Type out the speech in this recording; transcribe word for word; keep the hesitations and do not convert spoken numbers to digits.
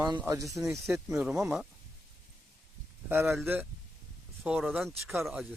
An acısını hissetmiyorum ama herhalde sonradan çıkar acısı.